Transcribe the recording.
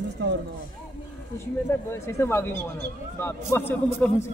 تارناوان۔ سُہ چھُ مےٚ دَپ، سُہ چھُنہ وَگٕے مانان۔ وۄتھ ژٕ بہٕ کَرٕ۔